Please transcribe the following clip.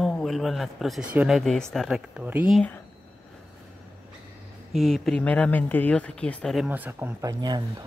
Vuelvan las procesiones de esta rectoría. Y primeramente Dios, aquí estaremos acompañando.